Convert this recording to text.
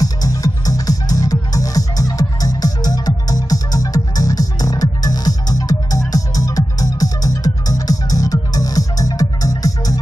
(no speech)